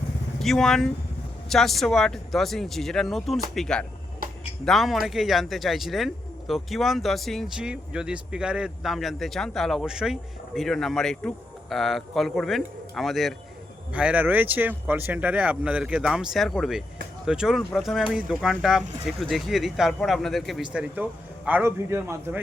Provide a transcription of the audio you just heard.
Q1 400 watt 10 ইঞ্চি, যেটা নতুন speaker, দাম অনেকেই জানতে চাইছিলেন। তো Q1 10 ইঞ্চি যদি স্পিকারের দাম জানতে চান, তাহলে অবশ্যই ভিডিওর নাম্বারে একটু কল করবেন। আমাদের ভাইয়েরা রয়েছে কল সেন্টারে, আপনাদেরকে দাম শেয়ার করবে। তো চলুন, প্রথমে আমি দোকানটা একটু দেখিয়ে দিই, তারপর আপনাদেরকে বিস্তারিত আরও ভিডিওর মাধ্যমে।